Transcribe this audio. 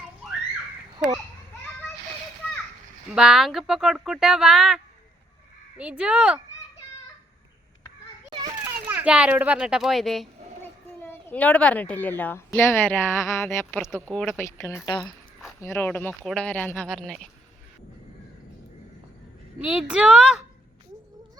Bank ഇപ്പൊ കൊടുക്കൂട്ടാ, വാ നിജു. ആരോട് പറഞ്ഞിട്ടാ പോയത്? എന്നോട് പറഞ്ഞിട്ടില്ലല്ലോ. ഇല്ല, വരാതെ അപ്പുറത്ത് കൂടെ പൊയ്ക്കണം കേട്ടോ. ഈ റോഡുമ്മ കൂടെ വരാന്നാ പറഞ്ഞേ. നിജു.